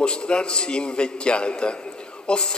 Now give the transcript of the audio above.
Mostrarsi invecchiata, offre.